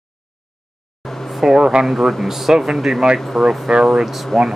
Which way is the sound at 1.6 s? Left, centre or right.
Right.